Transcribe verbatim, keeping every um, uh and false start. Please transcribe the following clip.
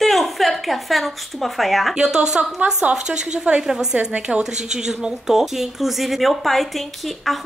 Tenho fé, porque a fé não costuma falhar. E eu tô só com uma soft, eu acho que eu já falei pra vocês, né, que a outra a gente desmontou. Que inclusive meu pai tem que arrumar.